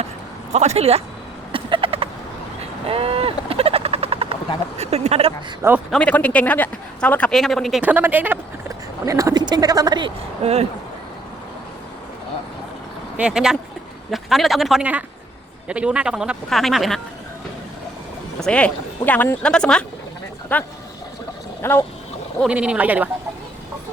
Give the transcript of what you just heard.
ขอความช่วยเหลือ ขอบคุณครับ ฝึกงานนะครับเรามีแต่คนเก่งๆนะครับเนี่ยชาวรถขับเองครับมีคนเก่งๆทำน้ำมันเองนะครับแน่นอนจริงๆนะครับทำหน้าที่เออ โอเคเต็มยังเดี๋ยวคราวนี้เราจะเอาเงินทอนยังไงฮะ เดี๋ยวไปดูหน้าจอฝั่งโน้นครับค่าให้มากเลยฮะ โอเคทุกอย่างมันเริ่มต้นเสมอ ตั้ง แล้วเราโอ้นี่นี่นี่อะไรใหญ่เลยวะ